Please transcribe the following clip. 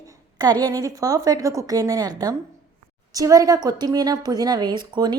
Curry అనేది పర్ఫెక్ట్గా cook అయిందని అర్థం. చివరిగా కొత్తిమీర, పుదీనా వేసుకొని.